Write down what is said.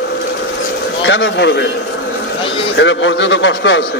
কেন পড়বে? এটা পড়তে তো কষ্ট আছে।